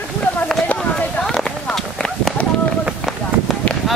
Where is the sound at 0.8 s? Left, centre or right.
Centre.